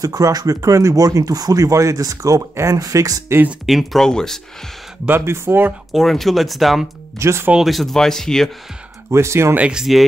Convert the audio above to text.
The crash, we're currently working to fully validate the scope and fix it in progress. But before or until that's done, just follow this advice here we've seen on XDA.